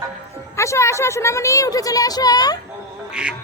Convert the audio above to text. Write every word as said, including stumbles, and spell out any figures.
আসো আসো সোনামণি, উঠে চলে আসো।